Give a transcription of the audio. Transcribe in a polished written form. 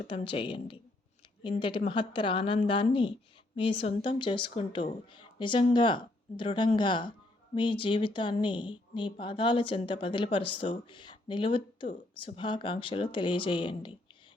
చేయండి. ఇంతటి మహత్తర ఆనందాన్ని మీ సొంతం చేసుకుంటూ నిజంగా దృఢంగా మీ జీవితాన్ని నీ పాదాల చెంత బదిలిపరుస్తూ నిలువెత్తు శుభాకాంక్షలు తెలియజేయండి.